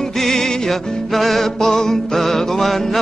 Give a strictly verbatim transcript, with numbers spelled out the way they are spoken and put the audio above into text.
Dia na ponta do.